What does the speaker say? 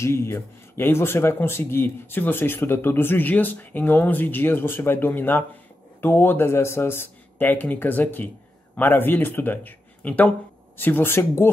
Dia. E aí você vai conseguir, se você estuda todos os dias, em 11 dias você vai dominar todas essas técnicas aqui. Maravilha, estudante? Então, se você gostou